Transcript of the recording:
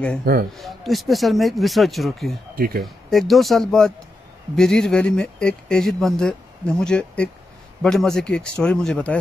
गए। तो इस पे सर मैं एक रिसर्च शुरू की। ठीक है। 1-2 साल बाद बिरीर वैली में एक एजिड बंदे ने मुझे एक बड़े मज़े की एक स्टोरी मुझे बताया।